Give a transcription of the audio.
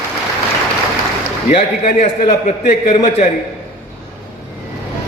या ठिकाणी असलेला प्रत्येक कर्मचारी.